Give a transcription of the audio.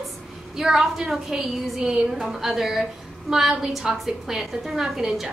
You're often okay using some other mildly toxic plant that they're not going to ingest.